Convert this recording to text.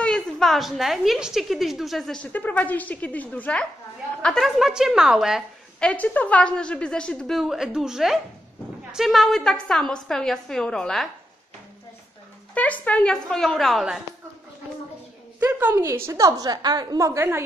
To jest ważne. Mieliście kiedyś duże zeszyty? Prowadziliście kiedyś duże? A teraz macie małe. Czy to ważne, żeby zeszyt był duży? Czy mały tak samo spełnia swoją rolę? Też spełnia swoją rolę. Tylko mniejszy. Dobrze, a mogę na